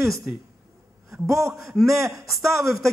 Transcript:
Чистий. Бог не ставив.